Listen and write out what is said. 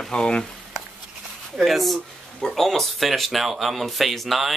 Home. Yes, we're almost finished now. I'm on phase 9.